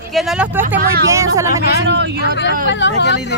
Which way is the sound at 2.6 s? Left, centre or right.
Left.